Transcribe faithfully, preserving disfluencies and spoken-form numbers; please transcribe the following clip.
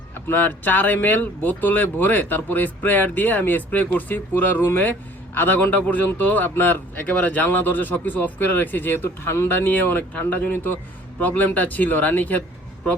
আপনার চার M L বোতলে ভরে তারপর স্প্রেয়ার দিয়ে আমি স্প্রে করছি পুরো রুমে। আধা ঘন্টা পর্যন্ত আপনার একেবারে জানলা দরজা সব কিছু অফ করে রাখছি, যেহেতু ঠান্ডা নিয়ে অনেক ঠান্ডাজনিত প্রবলেমটা ছিল, রানীক্ষেত।